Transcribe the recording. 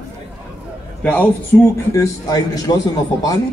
Der Aufzug ist ein geschlossener Verband.